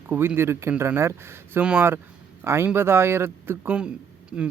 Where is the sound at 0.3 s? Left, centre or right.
Right.